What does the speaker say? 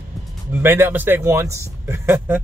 Made that mistake once.